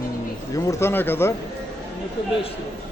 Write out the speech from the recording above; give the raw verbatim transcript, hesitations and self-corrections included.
Yumurta ne kadar? Yumurta beş lira.